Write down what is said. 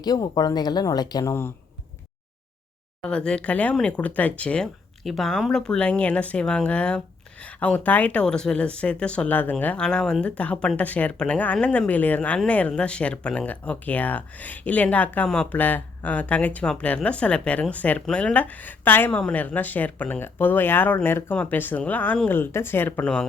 உங்கள் குழந்தைகள நுழைக்கணும். அதாவது கல்யாணம் பண்ணி கொடுத்தாச்சு. இப்போ ஆம்பளை பிள்ளைங்க என்ன செய்வாங்க? அவங்க தாயிட்ட ஒரு சில விஷயத்த சொல்லாதுங்க. ஆனால் வந்து தகப்பன்ட்ட ஷேர் பண்ணுங்கள். அண்ணன் தம்பியில் இருந்து அண்ணன் இருந்தால் ஷேர் பண்ணுங்கள், ஓகேயா? இல்லைண்டா அக்கா மாப்பிள்ளை, தங்கச்சி மாப்பிள்ளை இருந்தால் சில பேருங்க ஷேர் பண்ணுவாங்க. இல்லைண்டா தாய் மாமன் இருந்தால் ஷேர் பண்ணுங்கள். பொதுவாக யாரோட நெருக்கமாக பேசுதுங்களோ ஆண்கள்கிட்ட ஷேர் பண்ணுவாங்க.